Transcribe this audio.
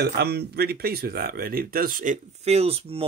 I'm really pleased with that, really. It feels